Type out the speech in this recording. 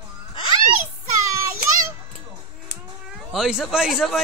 Ay, sayang! Oh, isa pa, isa pa.